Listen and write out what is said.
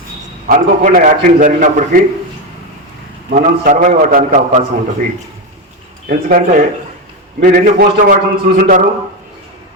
అనుకోకుండా యాక్సిడెంట్ జరిగినప్పటికీ మనం సర్వైవ్ అవడానికి అవకాశం ఉంటుంది. ఎందుకంటే మీరు ఎన్ని పోస్ట్ మార్టం చూసుంటారు?